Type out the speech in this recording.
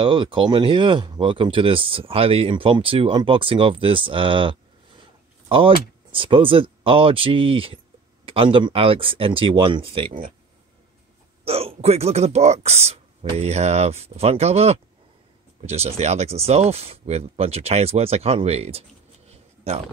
Hello, Coleman here. Welcome to this highly impromptu unboxing of this supposed RG Gundam Alex NT1 thing. So, quick look at the box. We have the front cover, which is just the Alex itself, with a bunch of Chinese words I can't read. Now,